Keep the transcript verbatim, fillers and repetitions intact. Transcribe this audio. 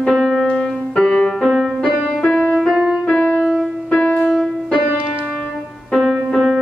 (no speech)